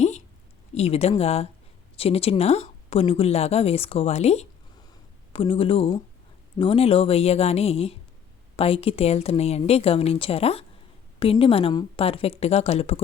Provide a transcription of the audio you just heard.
ఈ విధంగా చిన్న చిన్న పునుగుల్లాగా వేసుకోవాలి. పునుగులు నూనెలో వేయగానే పైకి తేలుతున్నాయండి, గమనించారా? పిండి మనం పర్ఫెక్ట్గా కలుపుకు.